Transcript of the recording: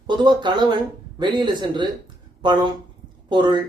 பொதுவாக கணவன் வெளியில சென்று பணம், பொருள்,